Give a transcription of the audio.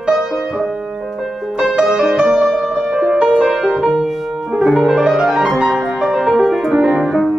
(no speech)